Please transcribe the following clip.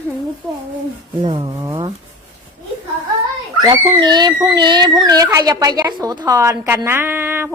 ไม่แก่เลย เหรอ เดี๋ยวพรุ่งนี้ใครจะไปยโสธรกันนะ